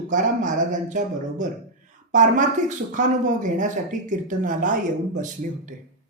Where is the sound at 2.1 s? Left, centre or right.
Right.